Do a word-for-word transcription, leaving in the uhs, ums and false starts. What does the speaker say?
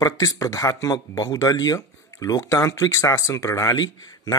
प्रतिस्पर्धात्मक बहुदलीय लोकतान्त्रिक शासन प्रणाली।